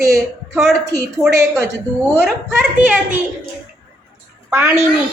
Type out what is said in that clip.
તે થડથી થોડેક જ દૂર ફરતી હતી. પાણીની.